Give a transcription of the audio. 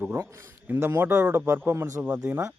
இந்த மோட்டாரோட பர்ஃபார்மன்ஸ் பார்த்தீங்கன்னா.